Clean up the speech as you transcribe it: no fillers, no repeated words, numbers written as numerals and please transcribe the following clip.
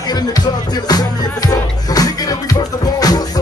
Get in the drug dealers, tell me if it's over. Nigga, then we first of all.